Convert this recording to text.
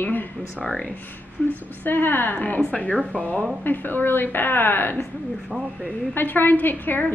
I'm sorry. I'm so sad. Well, it's not your fault. I feel really bad. It's not your fault, babe. I try and take care of